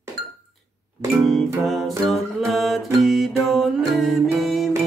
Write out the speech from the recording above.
มีฟาซอลลาทีโดเรมีมี.